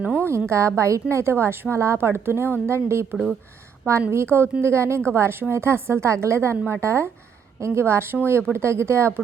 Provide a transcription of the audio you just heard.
ఇంకా బయటనైతే వర్షం అలా పడుతూనే ఉందండి. ఇప్పుడు 1 వీక్ అవుతుంది కానీ ఇంకా వర్షం అయితే అస్సలు తగ్గలేదన్నమాట. ఇంక వర్షం ఎప్పుడు తగ్గితే అప్పుడు.